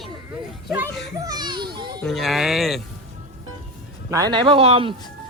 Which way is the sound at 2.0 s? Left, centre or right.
Centre.